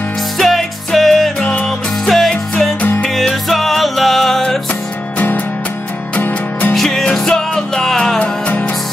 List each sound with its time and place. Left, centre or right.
0.4 s music: centre
1.4 s music: left
2.0 s music: centre
6.7 s music: centre
8.2 s music: left